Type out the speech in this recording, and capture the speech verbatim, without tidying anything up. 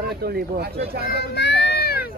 لباس.